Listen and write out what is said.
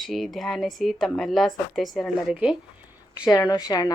ಧ್ಯಾನಿಸಿ ತಮ್ಮೆಲ್ಲ ಸತ್ಯ ಶರಣರಿಗೆ ಶರಣು ಶರಣ.